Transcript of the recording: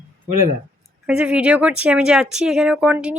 বলে দাও। আমি যে ভিডিও করছি, আমি যাচ্ছি এখানেও কন্টিনিউ।